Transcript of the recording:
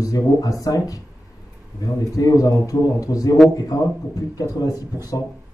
0 à 5, mais on était aux alentours entre 0 et 1 pour plus de 86%.